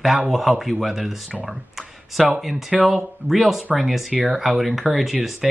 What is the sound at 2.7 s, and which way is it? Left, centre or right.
Speech, centre.